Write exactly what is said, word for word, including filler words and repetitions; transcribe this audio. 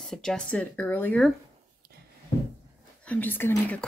Suggested earlier. I'm just gonna make a